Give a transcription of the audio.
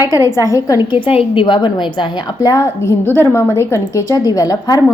काय करायचं आहे, कणकेचा एक दिवा बनवायचा आहे. आपल्या हिंदू धर्मामध्ये कणकेच्या दिव्याला फार